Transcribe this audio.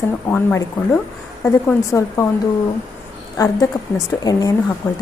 On ಮಾಡಿಕೊಂಡು ಅದಕ್ಕೊಂದು ಸ್ವಲ್ಪ ಒಂದು ಅರ್ಧ ಕಪ್ನಷ್ಟು ಎಣ್ಣೆಯನ್ನು ಹಾಕ್ಕೊಳ್ತಾ.